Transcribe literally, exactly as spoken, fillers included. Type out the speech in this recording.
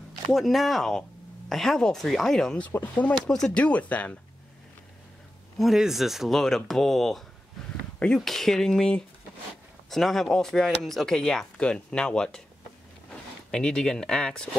What now? I have all three items. What, what am I supposed to do with them? What is this load of bull? Are you kidding me? So now I have all three items. Okay, yeah, good. Now what? I need to get an axe.